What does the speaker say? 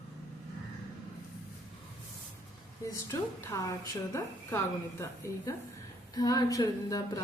ಇಷ್ಟು ಠ ಅಕ್ಷರದ ಕಾಗುಣಿತ. ಈಗ ಠ ಅಕ್ಷರದಿಂದ.